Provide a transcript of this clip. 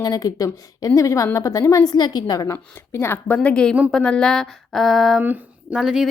എങ്ങനെ കിട്ടും എന്നിവർ വന്നപ്പോൾ തന്നെ മനസ്സിലാക്കിയിട്ടുണ്ടാവണം. പിന്നെ അക്ബറിന്റെ ഗെയിമും ഇപ്പം നല്ല നല്ല രീതിയിൽ.